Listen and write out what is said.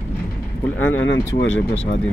والآن أنا متواجد باش غادي.